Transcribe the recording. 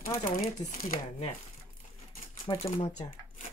まーちゃんおやつ好きだよね。まーちゃん、まーちゃん。